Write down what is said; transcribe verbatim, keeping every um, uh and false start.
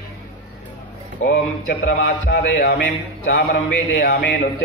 ఓం చిత్రమాచ్ఛాదయామి చామరం వేదయామి. నృత్య.